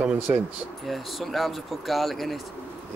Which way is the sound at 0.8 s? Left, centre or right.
Centre.